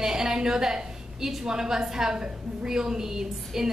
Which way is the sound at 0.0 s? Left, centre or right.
Centre.